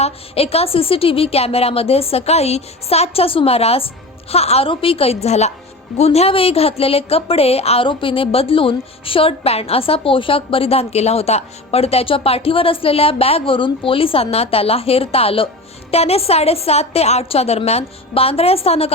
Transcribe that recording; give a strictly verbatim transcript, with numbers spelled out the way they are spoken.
एका सीसीटीव्ही कॅमेऱ्यामध्ये सकाळी सातच्या सुमारास हा आरोपी कैद झाला. गुन्ह्यावेळी घातलेले कपडे आरोपीने बदलून शर्ट, पॅन्ट असा पोशाख परिधान केला होता, पण त्याच्या पाठीवर असलेल्या बॅगवरून पोलिसांना त्याला हेरता आलं. त्याने साडेसात ते आठच्या दरम्यान बांद्रा या स्थानकात.